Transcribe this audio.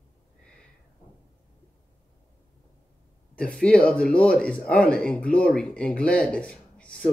The fear of the Lord is honor and glory and gladness. So